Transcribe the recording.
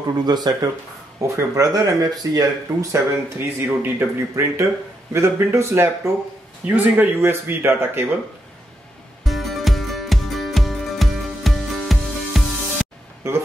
To do the setup of your Brother MFC-L2730DW printer with a Windows laptop using a USB data cable. Now the